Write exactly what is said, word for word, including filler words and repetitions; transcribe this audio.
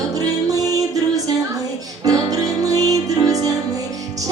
Добрими друзями, добрими друзями.